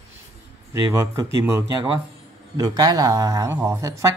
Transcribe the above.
Reverb cực kỳ mượt nha các bác. Được cái là hãng họ sẽ phát.